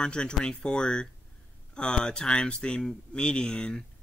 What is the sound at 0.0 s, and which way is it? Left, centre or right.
Speech, centre.